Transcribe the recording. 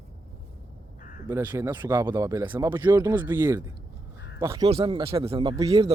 Belə şeylə su qabı da var beləsin. Bax bu gördüyünüz bu yerdir. Bax görsən Məşədi sən, bax bu yer də.